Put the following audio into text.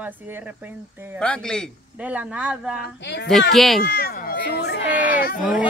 Así de repente. Franklin. Así, de la nada. ¿De quién? Surge.